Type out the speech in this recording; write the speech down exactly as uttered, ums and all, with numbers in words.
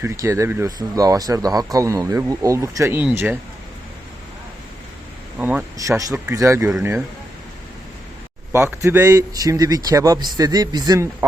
Türkiye'de biliyorsunuz lavaşlar daha kalın oluyor. Bu oldukça ince. Ama şaşlık güzel görünüyor. Baktı Bey şimdi bir kebap istedi. Bizim